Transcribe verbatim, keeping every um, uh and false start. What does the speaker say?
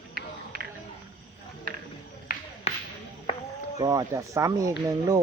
ก็จะซ้ำอีกหนึ่งลูก